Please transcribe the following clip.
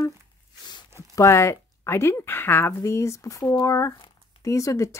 But I didn't have these before. These are the